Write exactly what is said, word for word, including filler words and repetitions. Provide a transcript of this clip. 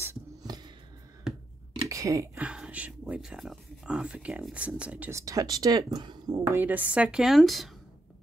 Okay, I should wipe that off again since I just touched it. We'll wait a second.